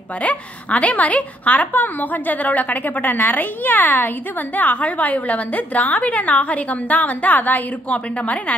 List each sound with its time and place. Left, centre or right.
0.2 s a woman's voice: left